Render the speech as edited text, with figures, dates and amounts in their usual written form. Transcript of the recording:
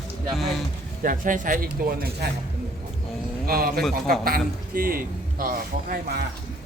อยากให้ใช้อีกตัวหนึ่งใช่ครับเป็นหมึกหอม โอ้ เป็นของกัปตันที่เขาให้มา